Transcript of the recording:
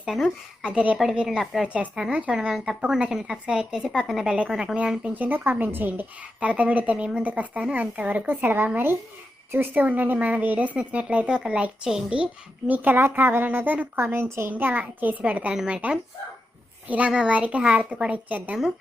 అది రేపటి వీడియోలో అప్లోడ్ చేస్తాను. చూడగలను తప్పకుండా చూడండి. సబ్స్క్రైబ్ చేసి పక్కన బెల్ ఐకాన్ రకమే అనిపించిందో కామెంట్ చేయండి. తర్వాత వీడియోతో మేము ముందుకు వస్తాను. అంతవరకు సెలవు. మరి చూస్తూ ఉండండి. మన వీడియోస్ నచ్చినట్లయితే ఒక లైక్ చేయండి. మీకు ఎలా కావాలన్నదో నాకు కామెంట్ చేయండి, అలా చేసి పెడతాను అనమాట. ఇలా మా వారికి హారతి కూడా ఇచ్చేద్దాము.